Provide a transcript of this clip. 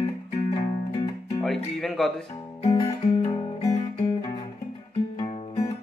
Or if you even got this.